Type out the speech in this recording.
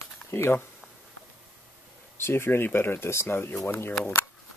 Here you go. See if you're any better at this now that you're 1 year old.